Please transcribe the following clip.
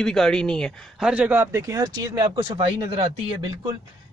भी गाड़ी नहीं है। हर जगह आप देखें, हर चीज़ में आपको सफाई नज़र आती है बिल्कुल।